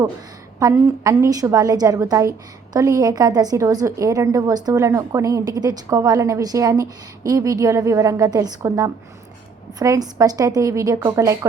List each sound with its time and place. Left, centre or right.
0.6 s a woman's voice: centre